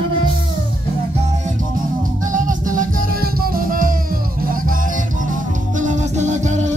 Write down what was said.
De la cara el mono no. Te lavaste la cara y el mono no. De la cara el mono no. Te lavaste la cara.